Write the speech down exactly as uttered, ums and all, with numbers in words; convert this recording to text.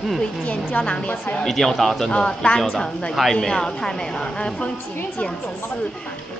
推荐胶囊列车。一定要搭，真的，呃，单程的一定要，太美了，那个风景简直是。